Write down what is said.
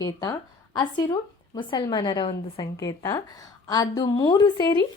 ಹಸಿರು ಮುಸಲ್ಮಾನರ ಒಂದು ಸಂಕೇತ. ಅದು ಮೂರು ಸೇರಿ.